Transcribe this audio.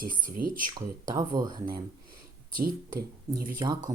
Зі свічкою та вогнем. Діти ні в якому.